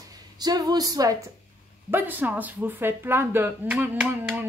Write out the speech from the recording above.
Je vous souhaite bonne chance, je vous fais plein de.